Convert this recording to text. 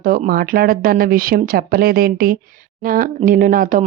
మాట్లాడొద్దన్న విషయం చెప్పలేదేంటి? నిన్ను నాతో.